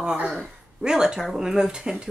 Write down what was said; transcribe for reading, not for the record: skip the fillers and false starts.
Our realtor, when we moved into